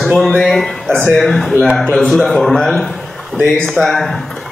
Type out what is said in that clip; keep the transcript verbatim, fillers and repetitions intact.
Corresponde hacer la clausura formal de esta.